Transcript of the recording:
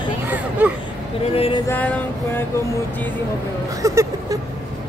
Pero regresaron con algo muchísimo peor.